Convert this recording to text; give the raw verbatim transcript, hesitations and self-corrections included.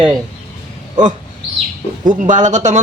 ও খুব ভালো কথা।